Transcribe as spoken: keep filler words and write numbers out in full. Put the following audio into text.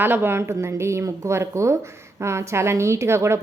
బాగుంటుందండి ఈ ముగ్గు వరకు. చాలా నీట్గా కూడా.